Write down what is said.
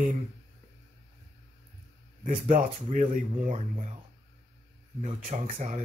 This belt's really worn well. No chunks out of